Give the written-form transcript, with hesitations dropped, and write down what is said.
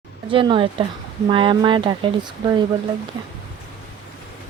বাজে 9টা, মায়া মায়া ডাকের স্কুলে যাইবার লাগিয়া।